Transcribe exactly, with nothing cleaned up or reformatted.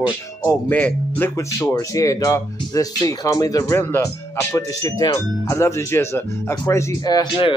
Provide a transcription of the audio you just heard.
Oh man, liquid swords, yeah, dog. Let's see, call me the Riddler. I put this shit down. I love the Jizza, a crazy ass nigga.